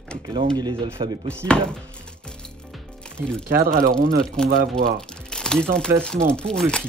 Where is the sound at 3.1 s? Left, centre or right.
Centre.